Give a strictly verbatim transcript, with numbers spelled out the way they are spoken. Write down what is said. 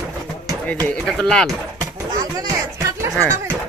এই যে এটা তো লাল। হ্যাঁ।